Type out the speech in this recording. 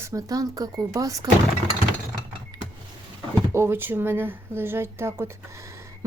Сметанка, ковбаска. Тут овочі в мене лежать так от.